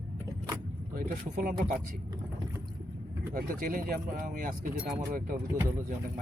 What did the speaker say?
তো এটা সুফল আমরা পাচ্ছি। একটা চ্যালেঞ্জ আমি আজকে যেটা আমারও একটা অভিজ্ঞতা হলো যে অনেক।